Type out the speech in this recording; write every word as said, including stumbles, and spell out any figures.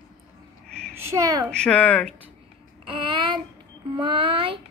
Shirt. Shirt. And my.